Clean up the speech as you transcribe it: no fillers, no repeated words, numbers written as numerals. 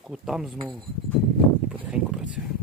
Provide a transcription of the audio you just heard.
Там знову. І потихеньку працюємо.